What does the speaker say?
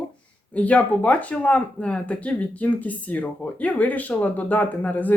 Я побачила такі відтінки сірого і вирішила додати на резинову.